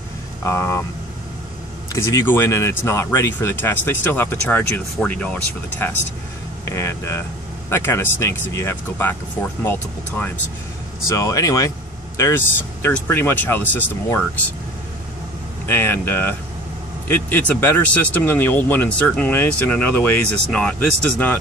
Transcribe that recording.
Because if you go in and it's not ready for the test, they still have to charge you the $40 for the test. And that kind of stinks if you have to go back and forth multiple times. So anyway, there's pretty much how the system works. And it's a better system than the old one in certain ways, and in other ways it's not. This does not